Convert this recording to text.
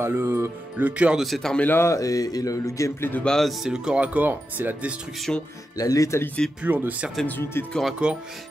Le cœur de cette armée-là et le gameplay de base, c'est le corps à corps, c'est la destruction, la létalité pure de certaines unités de corps à corps.